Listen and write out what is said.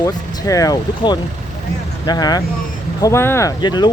โฮสเทลทุกคน นะฮะเพราะว่าเย็นลู